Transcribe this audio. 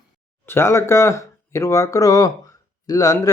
ಚಾಲಕ ನಿರ್ವಾಹಕರು ಇಲ್ಲ ಅಂದರೆ.